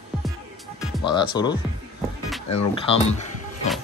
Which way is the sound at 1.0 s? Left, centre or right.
Centre.